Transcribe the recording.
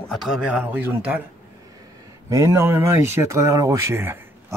À travers à l'horizontale, mais énormément ici à travers le rocher. Là.